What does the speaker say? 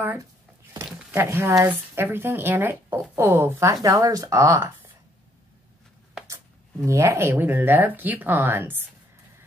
Card that has everything in it. Oh, $5 off. Yay, we love coupons.